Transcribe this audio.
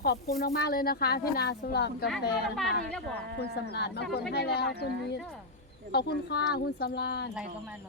ขอบคุณมากๆเลยนะคะพี่นาสำหรับกาแฟนะคะ คุณสำราญมากดให้แล้วคุณนิด ขอบคุณค่ะคุณสำราญ อะไรก็ไม่